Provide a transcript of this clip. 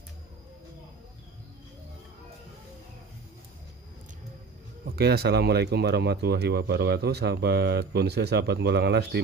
Oke, assalamualaikum warahmatullahi wabarakatuh. Sahabat bonsai, sahabat bolang alas di